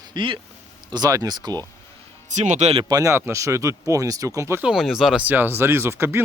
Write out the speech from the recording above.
І заднє скло. Ці моделі, понятно, що йдуть повністю укомплектовані. Зараз я залізу в кабіну.